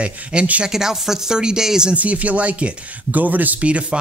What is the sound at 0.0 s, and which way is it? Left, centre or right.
Speech, right.